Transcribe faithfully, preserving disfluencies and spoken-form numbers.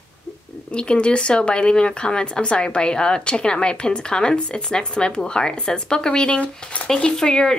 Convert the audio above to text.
You can do so by leaving a comment. I'm sorry, by uh, checking out my pinned comments. It's next to my blue heart. It says book a reading. Thank you for your